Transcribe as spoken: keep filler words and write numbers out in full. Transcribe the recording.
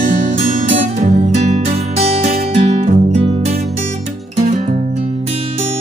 (no speech)